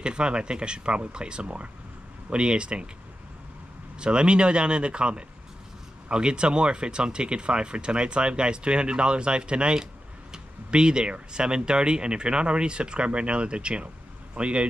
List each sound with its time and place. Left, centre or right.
0.0 s speech: right
4.0 s speech: right